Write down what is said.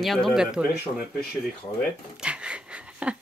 Но готовит. On a pêché les crevettes.